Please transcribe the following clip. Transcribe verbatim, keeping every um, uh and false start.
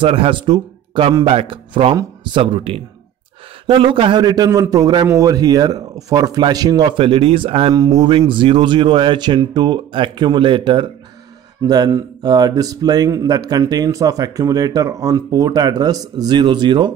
Has to come back from subroutine. Now look, I have written one program over here for flashing of L E Ds. I am moving zero zero H into accumulator, then uh, displaying that contains of accumulator on port address zero zero.